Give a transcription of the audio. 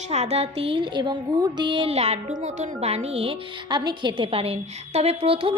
সাদা তিল এবং গুড় দিয়ে লাড্ডু মতন বানিয়ে আপনি খেতে পারেন। তবে প্রথমে